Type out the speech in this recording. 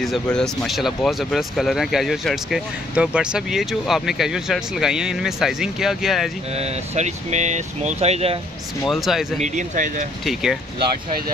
ज़बरदस्त माशाल्लाह, बहुत ज़बरदस्त कलर हैं कैजुअल शर्ट्स के। तो बट साहब ये जो आपने कैजुअल शर्ट्स लगाई हैं इनमें साइजिंग क्या क्या है जी? सर इसमें स्मॉल साइज़ है, स्मॉल साइज़ है, मीडियम साइज़ है, ठीक है, लार्ज साइज़ है।